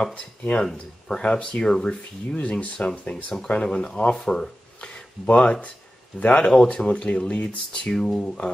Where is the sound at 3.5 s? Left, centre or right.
Centre.